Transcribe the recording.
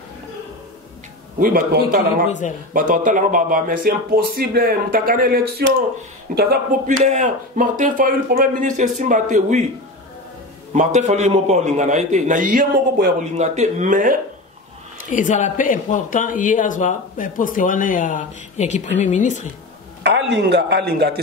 Oui, bato batalanga baba, mais c'est impossible. Moto akana élection, moto aza populaire, Martin Fayulu premier ministre, esimba te. Oui, Martin Fayulu ye moko olinga na ye te, na ye moko boya kolinga te, mais Ezala mpe important ye azwa poste wana ya ki premier ministre. Alinga, alinga te.